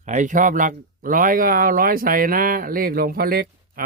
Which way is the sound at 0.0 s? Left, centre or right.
Right.